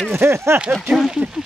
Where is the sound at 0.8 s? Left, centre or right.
Centre.